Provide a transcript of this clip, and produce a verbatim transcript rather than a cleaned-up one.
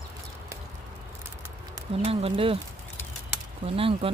ขอนั่งก่อนเด้อ ขอนั่งก่อน